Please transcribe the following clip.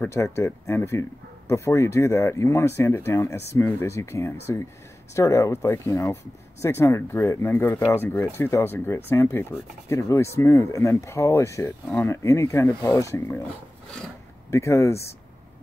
Protect it. And before you do that, you want to sand it down as smooth as you can. So you start out with, like, you know, 600 grit, and then go to 1000 grit, 2000 grit sandpaper. Get it really smooth, and then polish it on any kind of polishing wheel. Because